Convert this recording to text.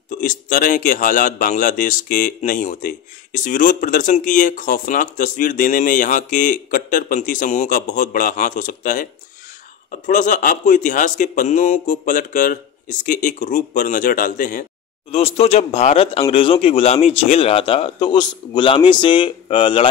तो इस तरह के हालात बांग्लादेश के नहीं होते। इस विरोध प्रदर्शन की यह खौफनाक तस्वीर देने में यहाँ के कट्टरपंथी समूहों का बहुत बड़ा हाथ हो सकता है। अब थोड़ा सा आपको इतिहास के पन्नों को पलटकर इसके एक रूप पर नज़र डालते हैं। तो दोस्तों, जब भारत अंग्रेज़ों की गुलामी झेल रहा था तो उस गुलामी से लड़ाई।